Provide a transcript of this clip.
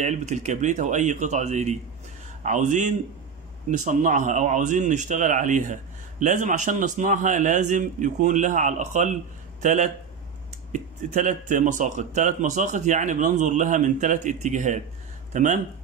علبة الكبريت أو اي قطعة زي دي، عاوزين نصنعها أو عاوزين نشتغل عليها، لازم عشان نصنعها لازم يكون لها على الأقل ثلاث مساقط. ثلاث مساقط يعني بننظر لها من ثلاث اتجاهات، تمام.